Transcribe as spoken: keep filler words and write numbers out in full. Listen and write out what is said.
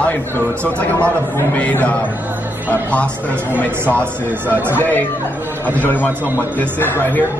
Italian food. So it's like a lot of homemade um, uh, pastas, homemade sauces. Uh, today, I think you want to tell them what this is right here.